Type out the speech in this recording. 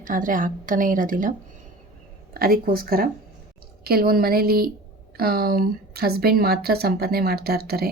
ಆದರೆ ಆಗ್ತಾನೇ ಇರೋದಿಲ್ಲ. ಅದಕ್ಕೋಸ್ಕರ ಕೆಲವೊಂದು ಮನೇಲಿ ಹಸ್ಬೆಂಡ್ ಮಾತ್ರ ಸಂಪಾದನೆ ಮಾಡ್ತಾ ಇರ್ತಾರೆ.